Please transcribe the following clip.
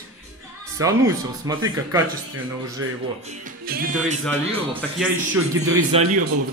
Санузел, смотри, как качественно уже его гидроизолировал. Так я еще гидроизолировал в